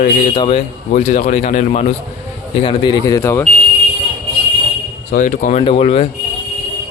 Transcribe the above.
রেখে যেতে হবে বলছে যখন এখানের মানুষ, এখানেতেই রেখে যেতে হবে। সবাই একটু কমেন্টে বলবে।